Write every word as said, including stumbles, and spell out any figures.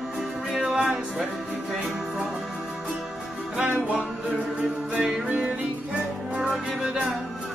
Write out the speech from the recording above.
Realize where you came from. And I wonder if they really care or give a damn.